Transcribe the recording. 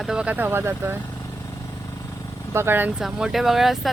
आता बघा थवा जातोय बगळ्यांचा. मोठे बगळ असतात.